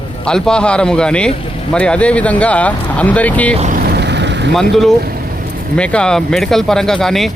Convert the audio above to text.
అల్పాహారము కానీ, మరి అదేవిధంగా అందరికీ మందులు మెడికల్ పరంగా కానీ.